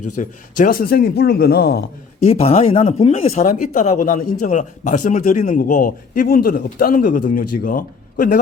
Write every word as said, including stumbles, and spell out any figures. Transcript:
주세요. 제가 선생님 부른 거는 이 방 안에 나는 분명히 사람이 있다라고 나는 인정을 말씀을 드리는 거고 이분들은 없다는 거거든요, 지금. 그래서 내가.